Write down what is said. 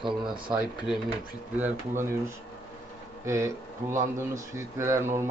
Kalınlığına sahip premium filtreler kullanıyoruz. Kullandığımız filtreler normal.